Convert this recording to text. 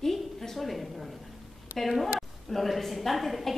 Y resuelven el problema. Pero no los representantes, hay que